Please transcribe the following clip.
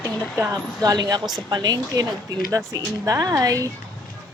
Galing ako sa palengke, nagtinda si Inday.